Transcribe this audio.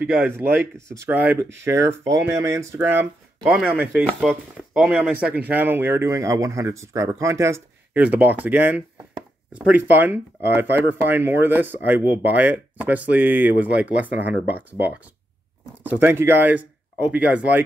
You guys like, subscribe, share, follow me on my Instagram, follow me on my Facebook, follow me on my second channel. We are doing a 100 subscriber contest. Here's the box again. It's pretty fun. If I ever find more of this, I will buy it. Especially it was like less than 100 bucks a box. So thank you guys. I hope you guys like.